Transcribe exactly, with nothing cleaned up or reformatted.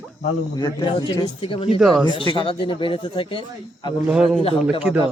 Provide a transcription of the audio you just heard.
এটা হচ্ছে নিচ থেকে মানে কি দেওয়া আছে? সারাদিনে বেরোতে থাকে, আগুন লোহার মতো কি দেওয়া?